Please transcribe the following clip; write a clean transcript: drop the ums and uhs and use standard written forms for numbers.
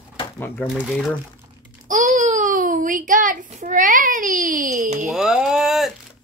Montgomery Gator. Ooh, we got Freddy! What?